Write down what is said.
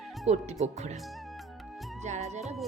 কর্তৃপক্ষরা। যারা যারা।